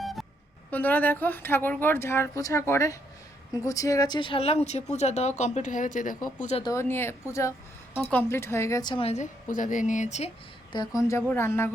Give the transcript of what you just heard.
বন্ধুরা দেখো, ঠাকুরঘর ঝাড় পোছা করে গুছিয়ে গেছে সারলাম, গুছিয়ে পূজা দেওয়া কমপ্লিট হয়ে গেছে। দেখো পূজা দেওয়া নিয়ে পূজা কমপ্লিট হয়ে গেছে, মানে যে পূজা দিয়ে নিয়েছি। তো এখন যাব রান্না।